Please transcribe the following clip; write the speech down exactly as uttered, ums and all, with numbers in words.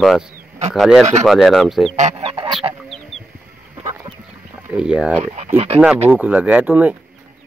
बस खा ले यार, तू खा ले आराम से। यार इतना भूख लगा है तुम्हें।